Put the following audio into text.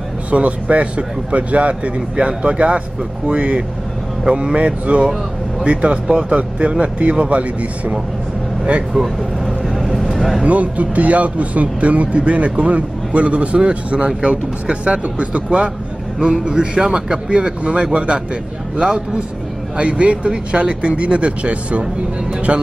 Sono spesso equipaggiate di impianto a gas, per cui è un mezzo di trasporto alternativo validissimo. Ecco, non tutti gli autobus sono tenuti bene come quello dove sono io, ci sono anche autobus cassati. Questo qua non riusciamo a capire come mai, guardate, l'autobus ai vetri c'ha le tendine del cesso, c'hanno.